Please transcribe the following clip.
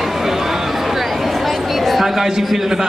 How guys you feeling about